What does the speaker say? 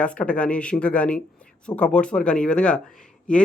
Gas కట్ట కానీ, shrink కానీ, so cupboards work కానీ ఈ విధంగా.